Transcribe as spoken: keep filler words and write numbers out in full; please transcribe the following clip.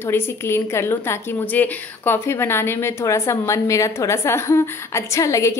थोड़ी सी क्लीन कर लूँ ताकि मुझे कॉफ़ी बनाने में थोड़ा सा मन मेरा थोड़ा सा अच्छा लगे।